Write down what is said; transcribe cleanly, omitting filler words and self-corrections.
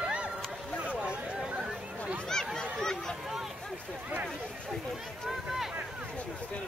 She was standing.